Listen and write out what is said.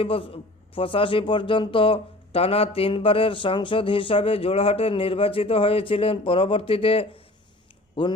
85 পর্যন্ত টানা তিনবারের সাংসদ হিসাবে জোড়হাটের নির্বাচিত হয়েছিলেন। পরবর্তীতে।